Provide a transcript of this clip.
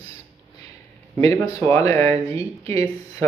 मेरे पास सवाल है जी कि।